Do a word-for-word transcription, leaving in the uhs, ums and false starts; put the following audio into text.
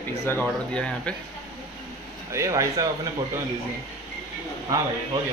Pizza का order दिया है यहाँ पे। अरे भाई साहब अपने फोटो में बिजी हैं। हाँ भाई हो गया।